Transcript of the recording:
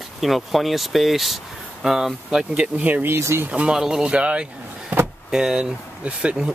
You know, plenty of space. I can get in here easy. I'm not a little guy, and it fit in.